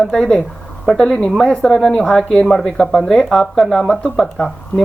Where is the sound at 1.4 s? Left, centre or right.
Centre.